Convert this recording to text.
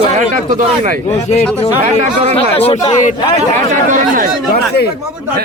হ্যাঁ, তো ধরেন নাই, হ্যাঁ, ধরেন নাই, হ্যাঁ, ধরেন নাই।